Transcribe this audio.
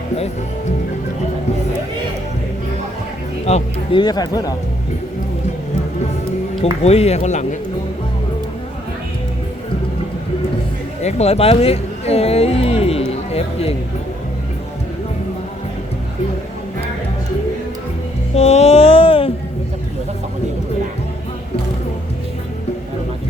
เฮ้ย เอ้าดีมจะแฟนเพื่อนเหรอ พุงพุ้ยเฮียคนหลังเนี่ย เอ็กเปิดไปตรงนี้ เอ้ย เอฟยิง โอ้ย เหลือสัก2 นาทีก็หมดเวลา ประมาณ